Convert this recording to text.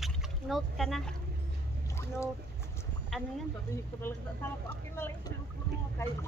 Note ka na. Note. Ano yun? Sabihin ko talaga sa asawa ko, akin na lang yung cellphone mo. Kay